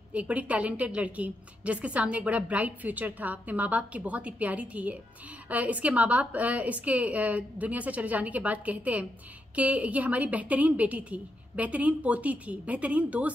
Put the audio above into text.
एक बड़ी टैलेंटेड लड़की जिसके सामने एक बड़ा ब्राइट फ्यूचर था, अपने माँ बाप की बहुत ही प्यारी थी ये। इसके माँ बाप इसके दुनिया से चले जाने के बाद कहते हैं कि ये हमारी बेहतरीन बेटी थी, बेहतरीन पोती थी, बेहतरीन दोस्त।